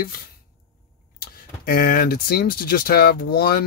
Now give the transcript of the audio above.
And it seems to just have one